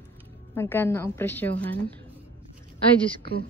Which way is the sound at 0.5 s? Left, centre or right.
Centre.